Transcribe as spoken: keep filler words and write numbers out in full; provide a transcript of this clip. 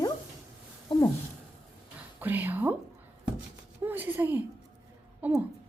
어머, 그래요? 어머 세상에. 어머.